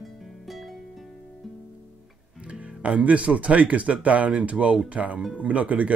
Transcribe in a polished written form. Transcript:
And this will take us down into Old Town. We're not going to go